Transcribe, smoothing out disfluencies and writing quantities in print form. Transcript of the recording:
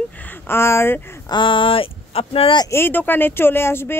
আর আপনারা এই দোকানে চলে আসবেন।